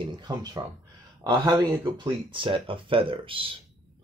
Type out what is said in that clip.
Comes from. Having a complete set of feathers.